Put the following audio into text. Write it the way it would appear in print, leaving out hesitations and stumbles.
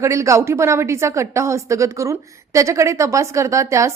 कडील गावठी बनावटीचा कट्टा हस्तगत करून त्याच्याकडे तपास करता त्यास.